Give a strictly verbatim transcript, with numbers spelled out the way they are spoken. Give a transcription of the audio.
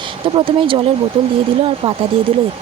তো প্রথমেই জলের বোতল দিয়ে দিল আর পাতা দিয়ে দিল।